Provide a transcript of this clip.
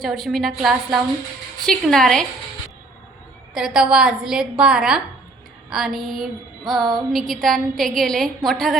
वर्षी मी ना क्लास लावून शिकणार आहे. तर आता वाजलेत 12 आणि निकितान ते गेले मोठा.